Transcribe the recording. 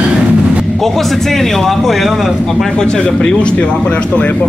Koliko se ceni ovako jedan, ako neko hoće da priušti ovako nešto lepo?